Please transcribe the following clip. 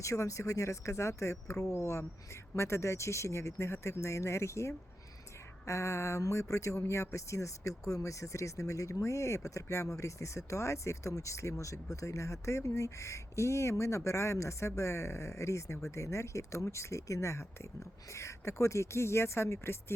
Хочу вам сьогодні розказати про методи очищення від негативної енергії. Ми протягом дня постійно спілкуємося з різними людьми, потрапляємо в різні ситуації, в тому числі можуть бути і негативні, і ми набираємо на себе різні види енергії, в тому числі і негативну. Так от, які є самі прості